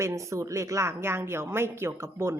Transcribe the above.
เป็นสูตรเลขล่างอย่างเดียวไม่เกี่ยวกับบน